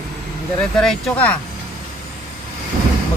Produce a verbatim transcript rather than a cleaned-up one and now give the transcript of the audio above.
Dire-diretso ka.